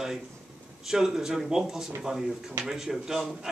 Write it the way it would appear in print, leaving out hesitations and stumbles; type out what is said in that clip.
Show that there's only one possible value of common ratio, done.